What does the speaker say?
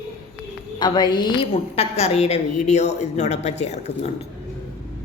അപ്പോൾ ഈ മുട്ടക്കറിയുടെ വീഡിയോ ഇതിനോടൊപ്പം ചേർക്കുന്നുണ്ട്.